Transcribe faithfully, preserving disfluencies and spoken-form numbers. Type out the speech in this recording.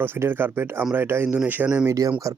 ফিটের কার্পেট। আমরা এটা ইন্দোনেশিয়ানের মিডিয়াম কার্পেট।